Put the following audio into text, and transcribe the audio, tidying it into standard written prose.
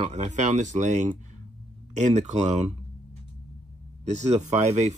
And I found this laying in the cologne. This is a 5A.